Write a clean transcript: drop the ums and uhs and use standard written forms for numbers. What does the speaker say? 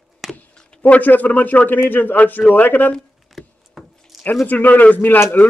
Portraits for the Montreal Canadiens, Artturi Lehkonen. Edmonton Oilers, Milan.